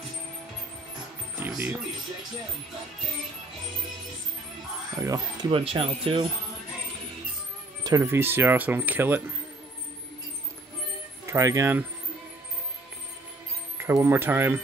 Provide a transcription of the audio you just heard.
DVD. There we go. Keep on channel 2. Turn the VCR so I don't kill it. Try again. Try one more time.